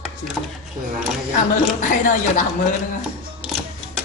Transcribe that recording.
អាមើលខ្លួនឯងដល់យកដល់មើលហ្នឹង។